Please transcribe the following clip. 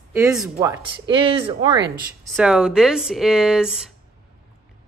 Is what? Is orange. So this is